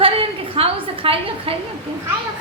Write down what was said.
ખરી એમ કે ખાવું છે, ખાઈ લો, ખાઈ લો કે. ખાઈ લો.